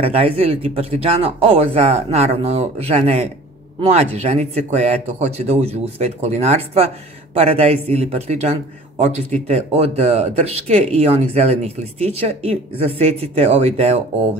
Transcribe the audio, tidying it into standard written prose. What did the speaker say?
Paradajza ili ti patlidžana, ovo za, naravno, žene, mlađe ženice koje, eto, hoće da uđu u svet kulinarstva, paradajz ili patlidžan očistite od drške i onih zelenih listića i zasecite ovaj deo ovde.